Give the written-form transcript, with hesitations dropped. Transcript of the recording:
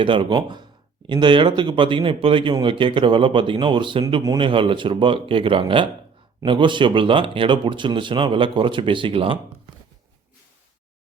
தான் இருக்கும். இந்த இடத்துக்கு பார்த்தீங்கன்னா இப்போதைக்கு இவங்க கேட்குற விலை பார்த்தீங்கன்னா ஒரு சென்ட் 3.25 லட்ச ரூபாய் கேட்குறாங்க. நெகோஷியபிள் தான். இடம் பிடிச்சிருந்துச்சுன்னா விலை குறைச்சி பேசிக்கலாம்.